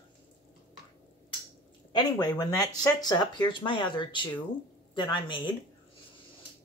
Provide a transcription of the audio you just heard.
Anyway, when that sets up, here's my other two that I made.